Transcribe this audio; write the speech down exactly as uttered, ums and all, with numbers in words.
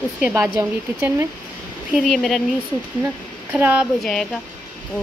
उसके बाद जाऊँगी किचन में, फिर ये मेरा न्यू सूट ना ख़राब हो जाएगा। तो।